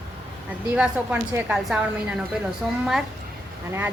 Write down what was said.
આ દિવાસો પણ છે. કાલ શ્રાવણ મહિનાનો પેલો સોમવાર અને આ.